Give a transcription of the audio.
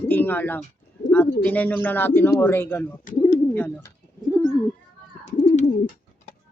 Nga lang. At pinainom na natin ng oregano. Yan o.